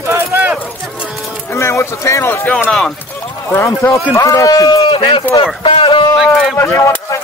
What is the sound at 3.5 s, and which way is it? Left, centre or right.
Speech, left.